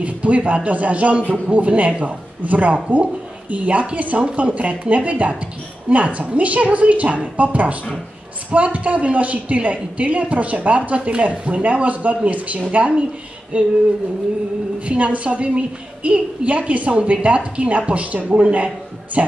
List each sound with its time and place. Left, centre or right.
0.0 s a woman's voice: right
14.9 s a woman's voice: right